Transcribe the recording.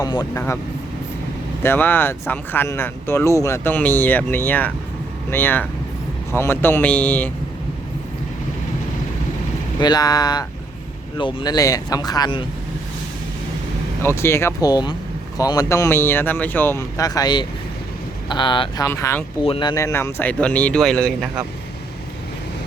หมดนะครับ แต่ว่าสำคัญนะตัวลูกนะต้องมีแบบนี้ เนี่ย ของมันต้องมี เวลา หล่มนั่นแหละสำคัญ โอเคครับผมของมันต้องมีนะท่านผู้ชม ถ้าใคร ทำหางปูนนะแนะนำใส่ตัวนี้ด้วยเลยนะครับ